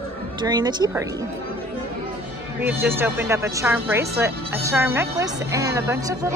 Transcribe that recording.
during the tea party. We have just opened up a charm bracelet, a charm necklace, and a bunch of little